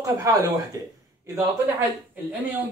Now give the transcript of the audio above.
بحاله واحدة، إذا طلع ال anion.